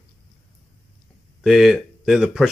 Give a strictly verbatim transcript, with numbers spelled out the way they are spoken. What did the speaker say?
They're, they're the pressure.